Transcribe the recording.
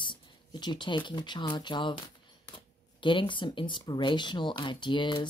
that you're taking charge of, getting some inspirational ideas.